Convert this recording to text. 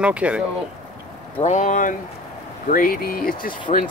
No kidding. So, Braun, Grady, it's just